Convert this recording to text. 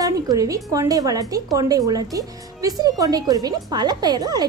குருவி, கொண்டை வளர்த்தி, கொண்டை உலர்த்தி, விசிறி கொண்டை குருவின்னு பல பெயரில்.